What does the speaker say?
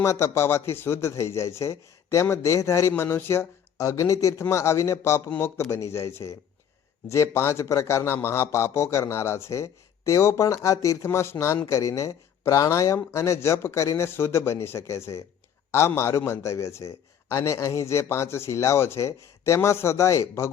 તપાવાથી શુદ્ધ થઈ જાય છે, તેમ દેહધારી મનુષ્ય અગ્નિતીર્થમાં આવીને પાપમુક્ત બની જાય છે. જે પાંચ પ્રકારના મહાપાપો કરનારા છે તેઓ પણ આ તીર્થમાં સ્નાન કરીને, પ્રાણાયામ અને જપ કરીને શુદ્ધ બની શકે છે. આ મારું મંતવ્ય છે. અને અહીં જે પાંચ શિલાઓ છે તેમાં સદાય ભગવાન.